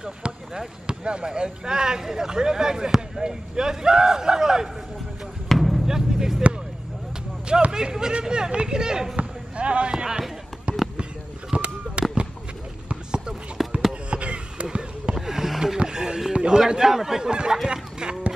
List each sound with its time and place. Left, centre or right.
0.0 s speech: centre
5.5 s basketball bounce: centre
5.9 s music: centre
7.7 s speech: centre
9.1 s basketball bounce: right
11.5 s a sound: right
13.6 s a sound: centre
14.1 s basketball bounce: right
15.1 s a sound: centre
15.8 s music: centre
16.3 s speech: centre